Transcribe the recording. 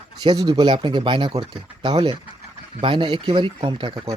সে যদি বলে আপনাকে বায়না করতে, তাহলে বায়না একেবারেই কম টাকা করবে।